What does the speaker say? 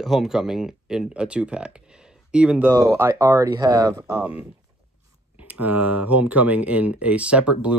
Homecoming in a 2-pack, even though I already have Homecoming in a separate